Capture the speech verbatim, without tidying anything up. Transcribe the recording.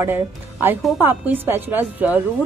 Order. I hope आपको spatula ज़रूर।